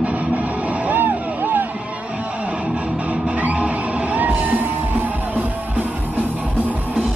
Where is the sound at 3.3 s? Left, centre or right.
Right.